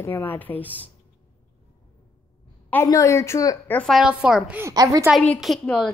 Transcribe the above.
Your mad face. And no, your final form. Every time you kick me all the